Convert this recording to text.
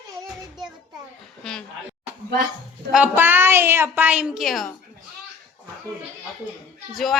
અપા એ અપા એમ કે હ. જો.